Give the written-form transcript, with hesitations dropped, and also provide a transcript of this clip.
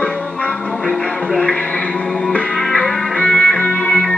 My own and I ride.